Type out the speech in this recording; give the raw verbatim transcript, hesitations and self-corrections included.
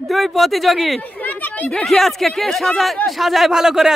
দুই প্রতিযোগী, দেখি আজকে কে সাজায় সাজায় ভালো করে।